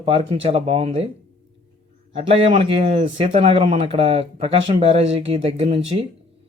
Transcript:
Parking చాలా బాగుంది. అట్లాగే మనకి సీతానగరం మన ఇక్కడ ప్రకాశం బ్యారేజీకి దగ్గర నుంచి